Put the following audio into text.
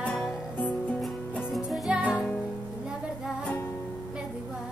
Lo has hecho ya y la verdad me da igual.